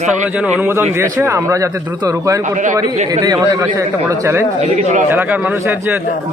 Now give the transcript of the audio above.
রাস্তাগুলোর জন্য অনুমোদন দিয়েছে, আমরা যাতে দ্রুত রূপায়ণ করতে পারি, এটাই আমাদের কাছে একটা বড় চ্যালেঞ্জ। এলাকার মানুষের যে